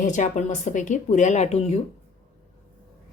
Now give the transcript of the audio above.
ह्याच्या आपण मस्तपैकी पुऱ्या लाटून घेऊ.